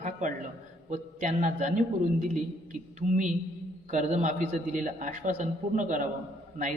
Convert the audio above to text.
भाग पाडलं व त्यांना जाणीव करून दिली की तुम्ही कर्जमाफीचं दिलेलं आश्वासन पूर्ण करावं, नाही.